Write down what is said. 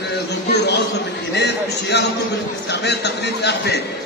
ذكور وعنصر الإناث باش يهبطوا باستعمال تقنية الاحبال.